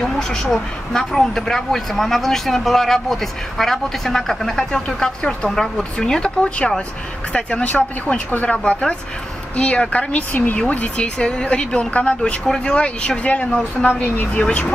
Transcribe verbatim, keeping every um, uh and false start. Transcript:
Муж ушел на фронт добровольцем, она вынуждена была работать. А работать она как? Она хотела только актерством работать. У нее это получалось. Кстати, она начала потихонечку зарабатывать и кормить семью, детей, ребенка, она дочку родила, еще взяли на усыновление девочку.